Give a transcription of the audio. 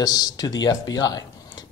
This to the FBI.